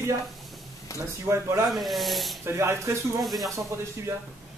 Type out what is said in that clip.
Tibia. Masiwa est pas là, mais ça lui arrive très souvent de venir sans protège tibia.